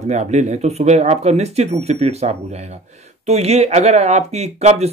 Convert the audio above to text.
में आप ले लें तो सुबह आपका निश्चित रूप से पेट साफ हो जाएगा। तो ये अगर आपकी कब्ज।